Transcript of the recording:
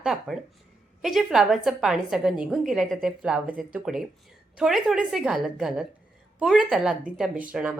आता आपण हे जे फ्लावरचं पाणी सगळं निघून गेलं आहे, तर ते फ्लावरचे तुकडे थोडे थोडेसे घालत घालत पूर्ण त्याला अगदी त्या मिश्रणामध्ये.